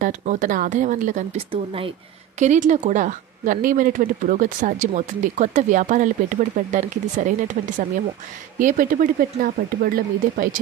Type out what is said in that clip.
నూతన ఆదాయ వనరులు కనిపిస్తూ ఉన్నాయి. కెరీర్లో కూడా గణనీయమైనటువంటి పురోగతి సాధ్యమవుతుంది. కొత్త వ్యాపారాలు పెట్టుబడి పెట్టడానికి ఇది సరైనటువంటి సమయము. ఏ పెట్టుబడి పెట్టినా పెట్టుబడుల మీదే పై.